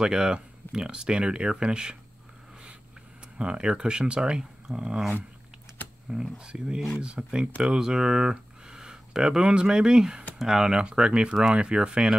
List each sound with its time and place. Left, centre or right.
0.0 s speech: centre
3.3 s speech: centre
6.3 s speech: centre